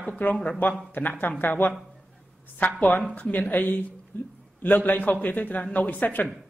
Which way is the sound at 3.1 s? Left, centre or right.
Left.